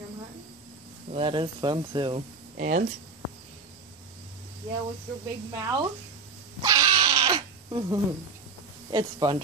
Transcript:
That is fun too. And? Yeah, with your big mouth. It's fun.